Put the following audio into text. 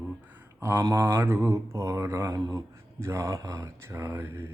আমারও পরানো যাহা চায়।